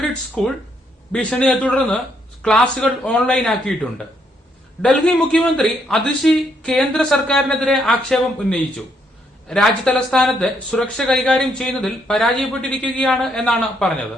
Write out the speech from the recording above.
School ഭീഷണിയെ തുടർന്ന് ക്ലാസുകൾ ഓൺലൈനാക്കിയിട്ടുണ്ട്. ഡൽഹി മുഖ്യമന്ത്രി അതിഷി കേന്ദ്ര സർക്കാരിനെതിരെ ആക്ഷേപം ഉന്നയിച്ചു. രാജ്യതലസ്ഥാനത്തെ സുരക്ഷ കൈകാര്യം ചെയ്യുന്നതിൽ പരാജയപ്പെട്ടിരിക്കുകയാണ് എന്നാണ് പറഞ്ഞത്.